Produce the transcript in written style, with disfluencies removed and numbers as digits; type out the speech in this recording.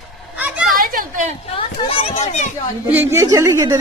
सारे चलते हैं। ये चले, ये।